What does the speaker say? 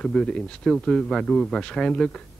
Gebeurde in stilte, waardoor waarschijnlijk.